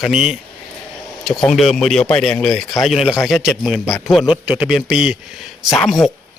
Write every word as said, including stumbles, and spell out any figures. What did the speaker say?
คันนี้ เจ้าของเดิมมือเดียวป้ายแดงเลย ขายอยู่ในราคาแค่ เจ็ดหมื่น บาทถ้วนรถจดทะเบียนปี สามสิบหก